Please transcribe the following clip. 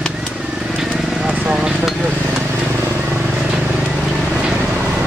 Sağ.